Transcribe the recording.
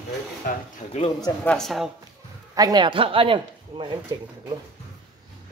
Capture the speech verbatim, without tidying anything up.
À, thử luôn xem ra sao. Anh này là thợ nha, nhưng mà em chỉnh thử luôn.